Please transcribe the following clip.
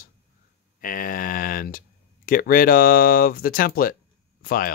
And get rid of the template file.